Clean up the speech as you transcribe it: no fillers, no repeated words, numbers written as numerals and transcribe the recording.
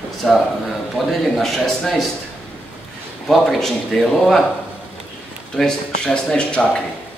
Podeljen na 16 poprečnih delova, to jest 16 čakri.